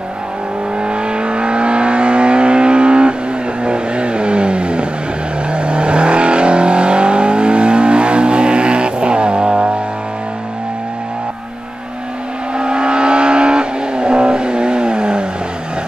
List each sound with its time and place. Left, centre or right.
0.8 s vehicle: right
12.5 s vehicle: right